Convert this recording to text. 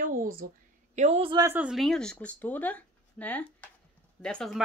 Eu uso essas linhas de costura, né? Dessas